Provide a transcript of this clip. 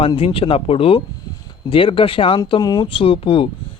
బంధించినప్పుడు దీర్ఘశాంతము చూపు.